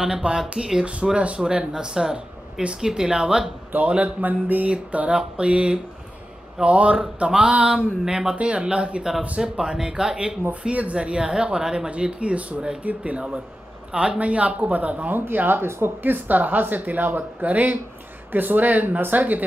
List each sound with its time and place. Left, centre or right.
0.2 s speech: right
4.0 s mantra: right
4.9 s speech: right
8.0 s speech: centre
8.4 s speech: right
10.7 s speech: right
11.0 s speech: right
12.0 s speech: right
15.0 s a woman's voice: right
18.3 s a woman's voice: right